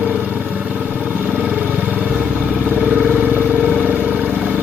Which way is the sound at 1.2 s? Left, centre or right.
Right.